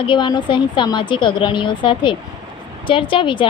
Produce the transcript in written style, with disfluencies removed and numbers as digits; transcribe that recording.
આગેવાનો સહિત સામાજિક અગ્રણીઓ સાથે ચર્ચા વિચારણા.